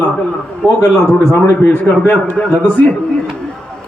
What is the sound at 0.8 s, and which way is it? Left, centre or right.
A man's voice, left.